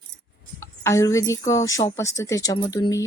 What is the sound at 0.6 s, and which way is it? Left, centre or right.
A woman's voice, centre.